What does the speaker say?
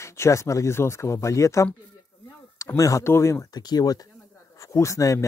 Часть марлезонского балета. Мы готовим такие вот вкусное мясо.